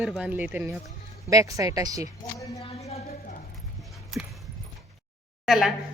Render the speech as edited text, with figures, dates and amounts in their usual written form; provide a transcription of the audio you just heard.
घर बांधले त्यांनी, बॅक साईड अशी. चला.